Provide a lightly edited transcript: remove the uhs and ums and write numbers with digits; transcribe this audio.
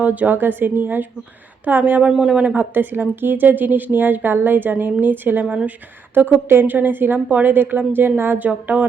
Jug আছে, নিয়ে আসবো। তো আমি আবার মনে মনে ভাবতেছিলাম কি যে জিনিস নিয়ে আসবে আল্লাহই জানে, এমনি ছেলে মানুষ। তো খুব টেনশনে ছিলাম। পরে দেখলাম যে না, জগটাও।